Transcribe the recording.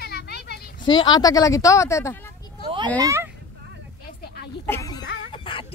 Sí, hasta que la quitó, teta. Hola. Allí está tirada.